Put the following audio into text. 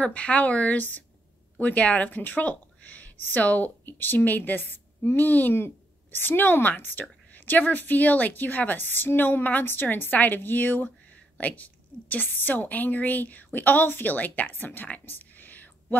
Her powers would get out of control. So she made this mean snow monster. Do you ever feel like you have a snow monster inside of you? Like just so angry? We all feel like that sometimes.